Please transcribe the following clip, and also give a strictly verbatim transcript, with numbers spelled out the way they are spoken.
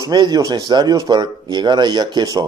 Los medios necesarios para llegar a ella, ¿qué son?